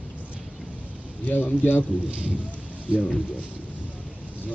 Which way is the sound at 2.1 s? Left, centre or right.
Right.